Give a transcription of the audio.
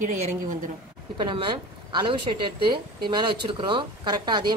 கீழே இறங்கி வந்துடும். இப்போ நம்ம அளவு ஷர்ட் எடுத்து இது மேலே வச்சுருக்குறோம். கரெக்டாக அதே.